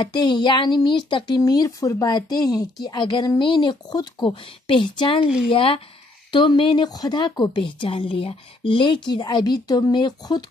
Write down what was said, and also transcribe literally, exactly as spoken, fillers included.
हैं, यानी मीर तकी मीर फरमाते हैं कि अगर मैंने खुद को पहचान लिया तो मैंने खुदा को पहचान लिया, लेकिन अभी तो मैं खुद।